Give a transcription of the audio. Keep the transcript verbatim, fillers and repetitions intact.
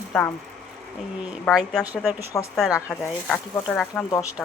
দাম। এই বাড়িতে আসলে তো একটু সস্তায় রাখা যায়। এই কাঠি কটা রাখলাম দশ টাকা।